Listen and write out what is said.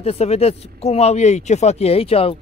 Să vedeți cum au ei, ce fac ei aici.